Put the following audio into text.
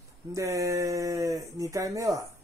で、2回目は。